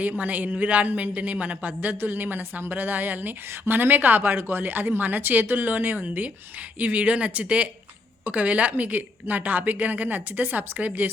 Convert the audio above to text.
మన ఎన్విరాన్మెంట్ని, మన పద్ధతుల్ని, మన సంప్రదాయాల్ని మనమే కాపాడుకోవాలి. అది మన చేతుల్లోనే ఉంది. ఈ వీడియో నచ్చితే, ఒకవేళ మీకు నా టాపిక్ కనుక నచ్చితే సబ్స్క్రైబ్ చేసుకో.